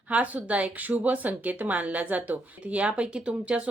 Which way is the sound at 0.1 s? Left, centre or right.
Right.